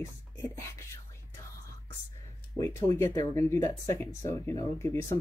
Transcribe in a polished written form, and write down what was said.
It actually talks. Wait till we get there. We're going to do that second. So, you know, it'll give you some